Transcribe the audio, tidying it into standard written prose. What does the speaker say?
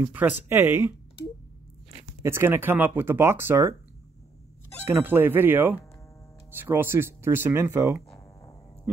You press A, it's going to come up with the box art. It's going to play a video, scroll through some info.